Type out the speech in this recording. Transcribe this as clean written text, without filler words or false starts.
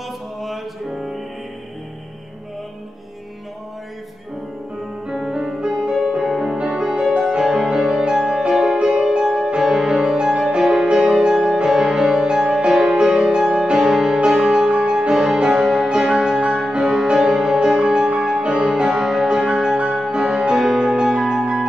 Of a demon in my view.